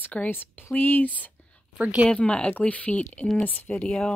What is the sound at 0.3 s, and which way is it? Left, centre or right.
Speech, left.